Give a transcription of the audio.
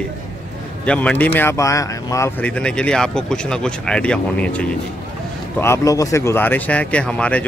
जब मंडी में आप आए माल ख़रीदने के लिए, आपको कुछ ना कुछ आइडिया होनी चाहिए जी। तो आप लोगों से गुजारिश है कि हमारे जो।